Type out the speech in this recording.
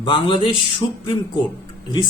Bangladesh Supreme Court.